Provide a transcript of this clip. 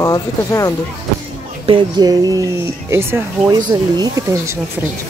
Tá vendo? Peguei esse arroz ali, que tem gente na frente.